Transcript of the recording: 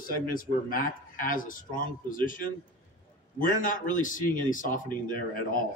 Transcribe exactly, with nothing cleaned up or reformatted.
Segments where M A C has a strong position, we're not really seeing any softening there at all.